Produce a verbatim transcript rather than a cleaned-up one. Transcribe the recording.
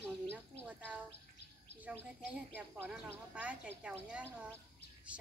Movie nó cũng tao trong cái thế thì bỏ nó là họ bá chạy chầu nhá họ.